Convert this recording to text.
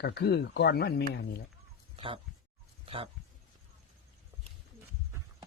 ก็คือก่อนวันแม่นี่แหละ ครับ ครับ